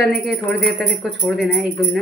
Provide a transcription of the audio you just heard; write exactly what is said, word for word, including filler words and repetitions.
करने के थोड़ी देर तक इसको छोड़ देना है, एक दो मिनट।